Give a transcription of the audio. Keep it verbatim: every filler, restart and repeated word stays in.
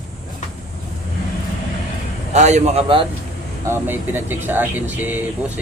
Ah, yung mga kabrad, ah, may pinacheck sa akin si Boss.